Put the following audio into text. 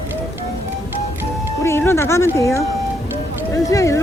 우리 일로 나가면 돼요. 연수야, 일로.